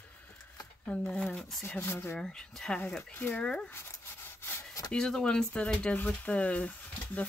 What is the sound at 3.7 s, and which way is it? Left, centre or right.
Sawing, left.